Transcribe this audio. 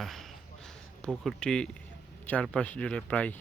পুকুরটি চারপাশ জুড়ে প্রায়।